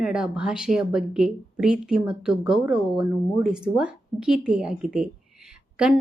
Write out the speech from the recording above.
ಕನ್ನಡ ಭಾಷೆಯ ಬಗ್ಗೆ ಪ್ರೀತಿ ಮತ್ತು ಗೌರವವನ್ನು ಮೂಡಿಸುವ ಗೀತೆಯಾಗಿದೆ.